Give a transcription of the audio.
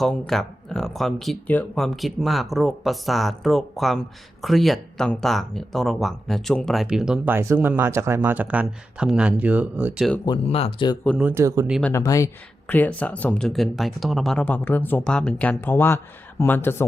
ข้องกับความคิดเยอะความคิดมากโรคประสาทโรคความเครียดต่างๆเนี่ยต้องระวังนะช่วงปลายปีเป็นต้นไป ซึ่งมันมาจากอะไรมาจากการทำงานเยอะเจอคนมากเจอคนนู้นเจอคนนี้มันทำให้เครียดสะสมจนเกินไปก็ต้องระมัดระวังเรื่องสุขภาพเหมือนกัน เพราะว่ามันจะส่ง